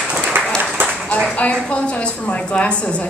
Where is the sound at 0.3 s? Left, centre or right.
Right.